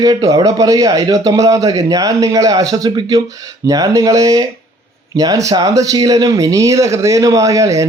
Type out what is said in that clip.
കേട്ടു. അവിടെ പറയുക 29-ാമത്തെ, ഞാൻ നിങ്ങളെ ആശ്വസിപ്പിക്കും, ഞാൻ ശാന്തശീലനും വിനീത ഹൃദയനുമാകാൽ.